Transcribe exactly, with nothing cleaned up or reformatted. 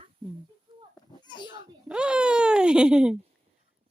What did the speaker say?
อืม เอ้ย